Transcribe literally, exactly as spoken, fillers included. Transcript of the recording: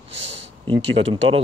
인기가 좀 떨어져.